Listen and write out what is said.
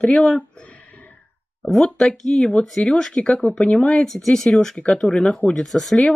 Вот такие вот сережки, как вы понимаете, те сережки, которые находятся слева.